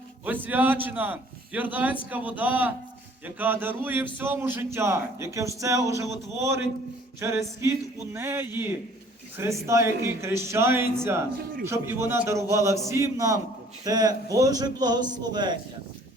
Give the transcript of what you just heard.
Освячена йорданська вода, яка дарує всьому життя, яке все оживотворить через схід у неї Христа, який хрещається, щоб і вона дарувала всім нам те Боже благословення.